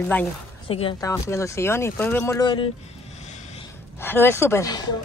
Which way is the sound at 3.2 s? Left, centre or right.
Left.